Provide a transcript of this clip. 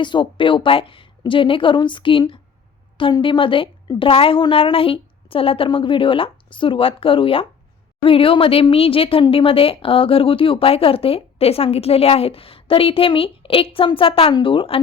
सोपे उपाय जेणेकरून स्किन थंडीमध्ये ड्राय होणार नाही. चला तर मग व्हिडिओला सुरुवात करूया. व्हिडिओमध्ये मी जे थंडीमध्ये घरगुती उपाय करते ते सांगितलेले आहेत. तर इथे मी 1 चमचा तांदूळ आणि